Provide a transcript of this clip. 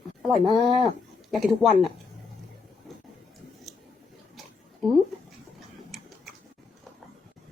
อร่อยมาก อยากกินทุกวันอ่ะ อืม